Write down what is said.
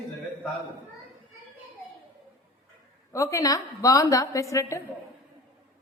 ఓకేనా? బాగుందా పెసరట్టు?